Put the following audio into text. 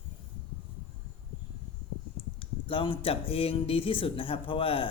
ลองจับเองดีที่สุดนะครับ เพราะว่า